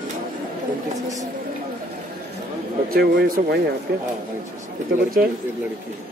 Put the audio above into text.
बच्चे हुए सब वहीं हैं आपके? हाँ, वहीं। कितने बच्चे हैं? एक लड़की।